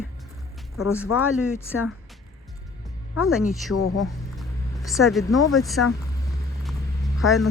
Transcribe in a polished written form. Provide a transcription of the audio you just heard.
Розвалюються, але нічого, все відновиться. Хай.